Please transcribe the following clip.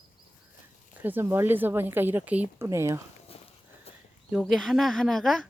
그래서 멀리서 보니까 이렇게 이쁘네요. 요게 하나하나가.